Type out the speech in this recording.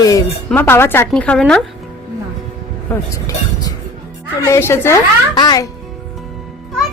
মা বাবা চাটনি খাবে না? না। আচ্ছা ঠিক আছে, চলে এসেছে, আয়।